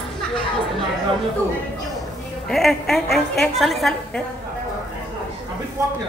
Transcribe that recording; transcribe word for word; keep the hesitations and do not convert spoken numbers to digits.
Eh, eh, eh, eh, eh, salit, salit, eh. Tapi kuat ya.